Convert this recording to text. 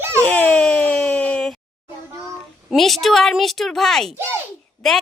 মিষ্টু আর মিষ্টুর ভাই দেখ।